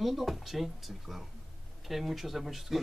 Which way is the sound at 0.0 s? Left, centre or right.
Centre.